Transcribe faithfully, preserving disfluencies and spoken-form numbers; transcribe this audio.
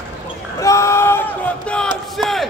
Branko Tamše!